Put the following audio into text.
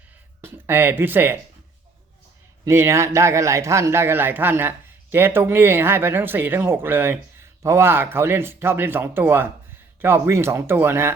พิเศษ นี่นะได้กันหลายท่านได้กันหลายท่านนะเจ๊ตุ๊กนี่ให้ไปทั้ง4ทั้ง6เลย เพราะว่าเขาเล่นชอบเล่น2ตัว ชอบวิ่ง2ตัวนะฮะ